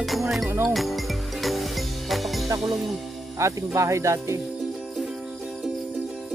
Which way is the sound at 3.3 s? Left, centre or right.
Right.